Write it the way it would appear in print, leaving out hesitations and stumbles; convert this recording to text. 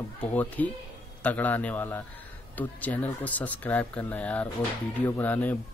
बहुत ही तगड़ा आने वाला है। तो चैनल को सब्सक्राइब करना यार, और वीडियो बनाने में।